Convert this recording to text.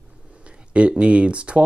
It needs 12